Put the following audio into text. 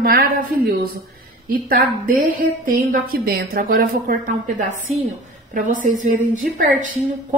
Maravilhoso. E tá derretendo aqui dentro. Agora eu vou cortar um pedacinho para vocês verem de pertinho.